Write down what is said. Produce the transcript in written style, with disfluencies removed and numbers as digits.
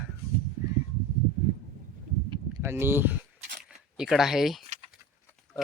आणि इकडं आहे.